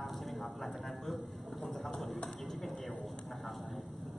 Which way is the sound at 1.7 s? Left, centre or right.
Centre.